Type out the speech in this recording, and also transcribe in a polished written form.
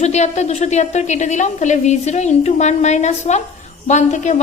273 273 কেটে দিলাম, তাহলে V0 into 1 minus 1, 1 থেকে।